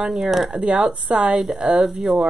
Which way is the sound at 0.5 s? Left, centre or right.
Centre.